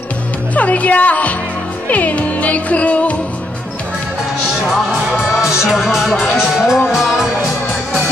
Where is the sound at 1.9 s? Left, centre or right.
Left.